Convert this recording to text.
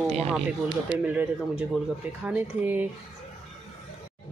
वहाँ पे गोलगप्पे मिल रहे थे तो मुझे गोलगप्पे खाने थे।